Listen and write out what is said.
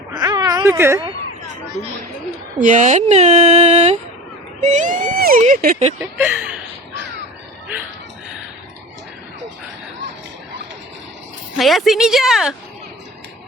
Suka? Yana. Ayah sini je.